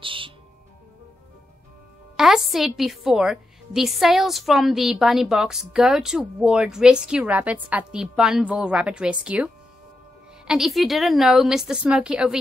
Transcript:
As said before, the sales from the bunny box go toward rescue rabbits at the Bunville Rabbit Rescue. And if you didn't know, Mr. Smokey over